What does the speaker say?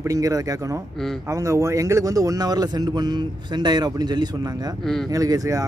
அப்படிங்கிறத கேட்கணும். அவங்க எங்களுக்கு வந்து 1 ஹவரில் சென்ட் ஆயிரும் அப்படின்னு சொல்லி சொன்னாங்க. எங்களுக்கு.